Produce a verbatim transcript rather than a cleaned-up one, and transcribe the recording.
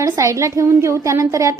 साईडला ठेवून घेऊ. त्यानंतर यात.